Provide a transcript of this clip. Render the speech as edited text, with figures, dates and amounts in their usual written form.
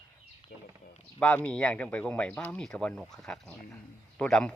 บ้ามีย่างจังไปกงใหม่บ้ามีกับว่านกคักๆตัวดำ